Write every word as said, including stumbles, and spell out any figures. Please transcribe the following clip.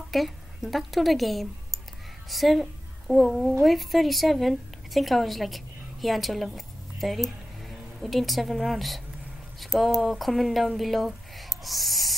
Okay, back to the game. Seven, well, wave thirty-seven. I think I was like here until level thirty. We did seven rounds. Let's go. Comment down below.